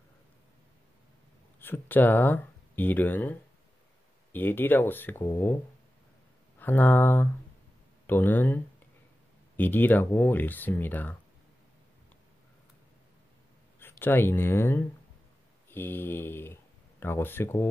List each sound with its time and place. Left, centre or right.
1.6 s speech: centre
6.6 s speech: centre
13.7 s speech: centre